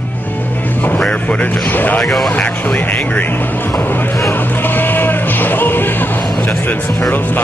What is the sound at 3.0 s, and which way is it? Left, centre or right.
Speech, left.